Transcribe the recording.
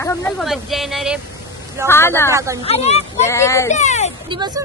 मज्जा येणार आहे. हा ना. कंटिन्यू. Yes. बसून.